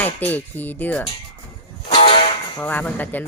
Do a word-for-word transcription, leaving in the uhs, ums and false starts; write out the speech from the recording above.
เต้ขี้เดื้อ เพราะว่ามันก็จะ